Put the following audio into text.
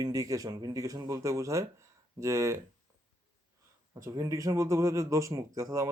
Vindication. Vindication বলতে বোঝায় যে, আচ্ছা, ভিন্ডিকেশন বলতে বোঝায় যে দোষ মুক্তি, অর্থাৎ।